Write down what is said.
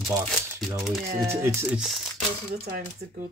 Box. You know, it's Most of the time it's a good.